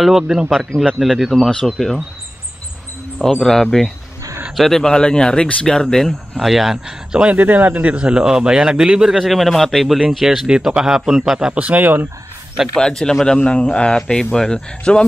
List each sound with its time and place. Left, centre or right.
0.0 s speech: centre
0.5 s speech: centre
1.5 s speech: centre
3.4 s speech: centre
6.5 s speech: centre
7.3 s a man's voice: right; by 9.2 s centre
9.2 s speech: centre
10.2 s speech: centre
11.5 s speech: right
12.7 s a man's voice: centre